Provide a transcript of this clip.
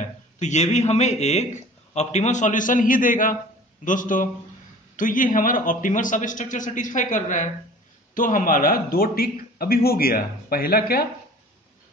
तो ये भी हमें एक ऑप्टिमल सॉल्यूशन ही देगा दोस्तों। तो ये हमारा ऑप्टिमल सब स्ट्रक्चर सेटिस्फाई कर रहा है। तो हमारा दो टिक अभी हो गया। पहला क्या?